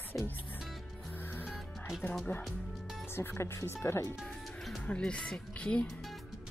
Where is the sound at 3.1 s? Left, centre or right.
Left.